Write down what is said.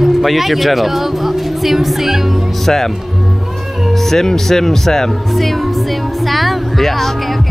My YouTube channel. Sim Sim. Sam. Sim Sim Sam. Sim Sim Sam? Yes. Ah, okay.